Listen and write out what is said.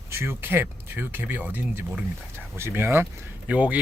주유캡이 어디 있는지 모릅니다. 자, 보시면 여기.